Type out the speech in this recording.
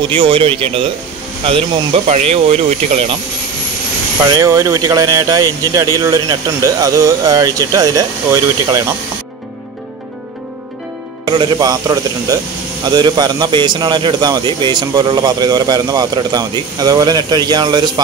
പുതിയ ഓയിൽ ഒഴിക്കേണ്ടത്. അതിനു മുമ്പ് പഴയ ഓയിൽ ഊറ്റിക്കളയണം. പഴയ ഓയിൽ ഊറ്റിക്കളയാനായിട്ട് ആ എഞ്ചിന്റെ അടിയിലുള്ളൊരു നെട്ടുണ്ട്, അത് അഴിച്ചിട്ട് അതിൽ ഓയിൽ ഊറ്റിക്കളയണം. ഒരു പാത്രം എടുത്തിട്ടുണ്ട്. അതൊരു പരന്ന ബേസിനാണെങ്കിലും എടുത്താൽ മതി. ബേസിൻ പോലുള്ള പാത്രം, ഇതുപോലെ പരന്ന പാത്രം എടുത്താൽ മതി. അതേപോലെ നെട്ടഴിക്കാനുള്ളൊരു.